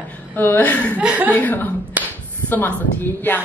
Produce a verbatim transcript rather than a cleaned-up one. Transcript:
เออ นี่ก็ สมัครสนธิยัง